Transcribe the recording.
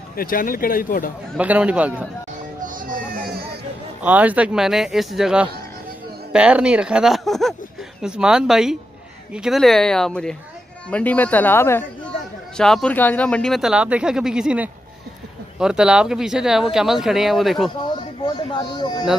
ये चैनल केड़ा जी तुहाडा? बकरा मंडी पाकिस्तान। आज तक मैंने इस जगह पैर नहीं रखा था। उस्मान भाई ये किधर ले आए आप मुझे? मंडी में तालाब है, शाहपुर कांजरा मंडी में तालाब देखा कभी किसी ने? और तालाब के पीछे जो है वो कैमल्स खड़े हैं, वो देखो।